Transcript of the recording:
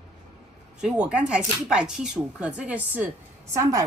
所以我刚才是175克，这个是300。